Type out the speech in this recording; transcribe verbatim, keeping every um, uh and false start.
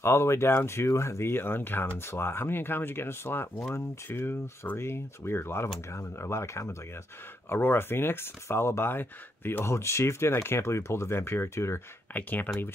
All the way down to the uncommon slot. How many uncommons you get in a slot? One, two, three. It's weird. A lot of uncommon, or a lot of commons, I guess. Aurora Phoenix, followed by the old Chieftain. I can't believe you pulled the Vampiric Tutor. I can't believe it.